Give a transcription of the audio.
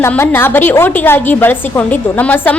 ನಮ್ಮನ್ನ ಬರೀ ಓಟಿಗಾಗಿ ಬಳಸಿಕೊಂಡಿದ್ದು ನಮ್ಮ.